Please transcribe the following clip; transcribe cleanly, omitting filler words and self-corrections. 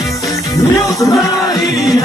Miód malinowy.